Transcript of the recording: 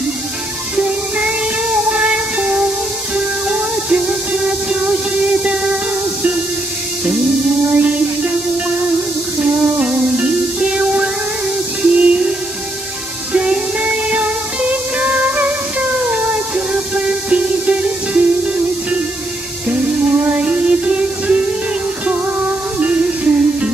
谁能用爱红化我这颗潮湿的心？给我一声问候，一点温情。谁能用心感受我这份的真实情？给我一片晴空，一生的。